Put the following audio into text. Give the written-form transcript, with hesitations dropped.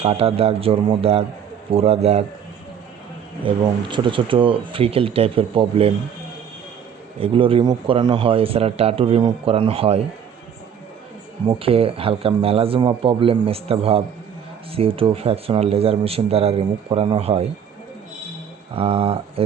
কাটা দাগ, জন্ম দাগ, পোড়া দাগ এবং ছোট ছোট ফ্রিকেল টাইপের প্রবলেম, এগুলো রিমুভ করানো হয়। এছাড়া টাটু রিমুভ করানো হয়। মুখে হালকা মেলাজমা প্রবলেম, মেস্তা ভাব CO2 fractional laser machine দ্বারা রিমুভ করানো হয়।